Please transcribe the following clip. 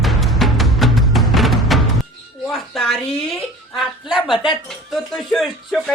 વાહ તારી, આટલા બધા તો શું શું?